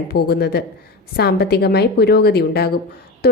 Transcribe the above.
പോകുന്നത്. സാമ്പത്തികമായി പുരോഗതി ഉണ്ടാകും.